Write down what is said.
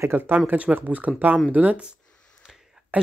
حاجة، الطعم ما كانش مخبوز، كان طعم donuts.